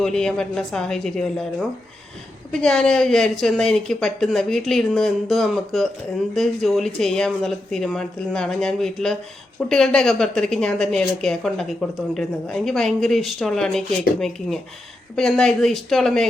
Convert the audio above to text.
ജോലി ചെയ്യാൻ പറ്റുന്ന സാഹചര്യമല്ലായിരുന്നു. അപ്പോൾ ഞാൻ വിചാരിച്ചു, എന്നാൽ എനിക്ക് പറ്റുന്ന വീട്ടിലിരുന്ന് നമുക്ക് എന്ത് ജോലി ചെയ്യാമെന്നുള്ള തീരുമാനത്തിൽ നിന്നാണ് ഞാൻ വീട്ടിൽ കുട്ടികളുടെയൊക്കെ ബർത്ത്ഡേക്ക് ഞാൻ തന്നെയായിരുന്നു കേക്ക് ഉണ്ടാക്കി കൊടുത്തുകൊണ്ടിരുന്നത്. എനിക്ക് ഭയങ്കര ഇഷ്ടമുള്ളതാണ് ഈ കേക്ക് മേക്കിങ്. അപ്പോൾ എന്നാൽ ഇത് ഇഷ്ടമുള്ള.